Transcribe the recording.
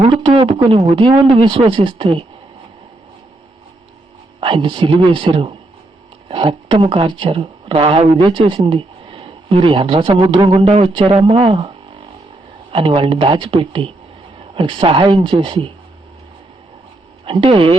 నోటితో ఒప్పుకొని ఉదయం విశ్వసిస్తే ఆయన్ని సిలువేశారు, రక్తము కార్చారు. రాహాబు ఇదే చేసింది. మీరు ఎర్ర సముద్రం గుండా వచ్చారమ్మా అని వాళ్ళని దాచిపెట్టి వాళ్ళకి సహాయం చేసి, అంటే.